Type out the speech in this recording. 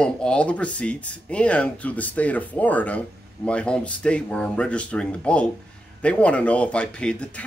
All the receipts, and to the state of Florida, my home state where I'm registering the boat, they want to know if I paid the